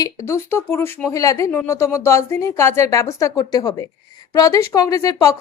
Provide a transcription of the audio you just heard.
দুস্থ পুরুষ মহিলাদের ন্যূনতম 10 দিনের কাজের ব্যবস্থা করতে হবে। প্রদেশ কংগ্রেসের পক্ষ।